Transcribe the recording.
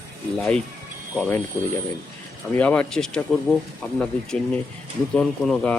Like comment করে যাবেন। আমি আবার চেষ্টা করব আপনাদের জন্যে নূতন কোনো গাছ।